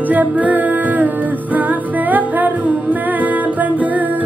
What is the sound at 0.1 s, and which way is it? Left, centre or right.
Music, right.